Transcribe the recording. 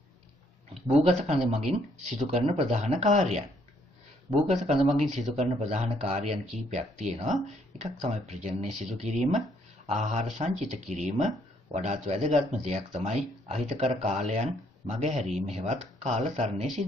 භූගත කඳ මගින් සිදු කරන ප්‍රධාන කාර්යයන්. භූගත කඳ මගින් සිදු කරන ප්‍රධාන කාර්යයන් කීපයක් තියෙනවා. එකක් තමයි ප්‍රජනනය සිදු කිරීම, ආහාර සංචිත කිරීම, වඩාත් වැදගත්ම දෙයක් තමයි අහිතකර කාලයන් මගහැරීම හෙවත් කාලතරණය සිදු.